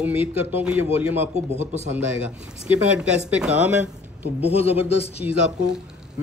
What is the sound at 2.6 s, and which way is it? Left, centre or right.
Speech, centre.